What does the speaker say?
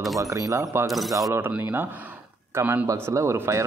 பார்க்குறீங்களா? பார்க்குறதுக்கு அவ்வளோ இருந்தீங்கன்னா கமெண்ட் பாக்ஸில் ஒரு ஃபயர்.